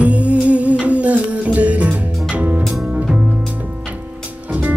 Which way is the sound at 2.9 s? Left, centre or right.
Centre.